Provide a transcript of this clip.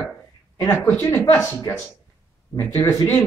En las cuestiones básicas. Me estoy refiriendo.